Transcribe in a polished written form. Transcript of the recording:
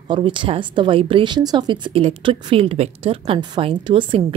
or which has the vibrations of its electric field vector confined to a single